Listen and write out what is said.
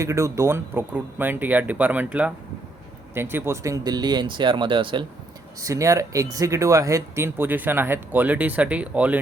Executive दोन प्रोक्रुटमेंट या डिपार्टमेंटला, त्यांची पोस्टिंग दिल्ली NCRमध्ये असेल. सिनियर एक्झिक्युटिव्ह आहेत, तीन पोझिशन आहेत क्वालिटीसाठी ऑल.